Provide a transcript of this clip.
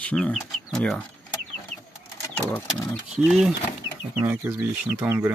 Aí, ó. Colocando aqui. Olha como é que os bichinhos tão grandes.